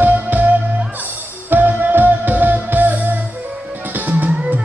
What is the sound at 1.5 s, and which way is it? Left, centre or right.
Music, right.